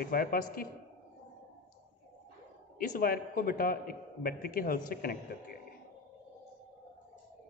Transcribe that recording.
Wire पास की, इस wire को बेटा एक बैटरी के हेल्प से कनेक्ट कर दिया गया।